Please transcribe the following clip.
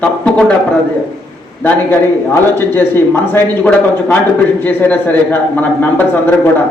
తప్పకుండా దానికి అది ఆలోచన చేసి మన సైడ్ నుంచి కూడా కొంచెం కాంట్రిబ్యూషన్ చేసైనా సరే మన మెంబర్స్ అందరం కూడా.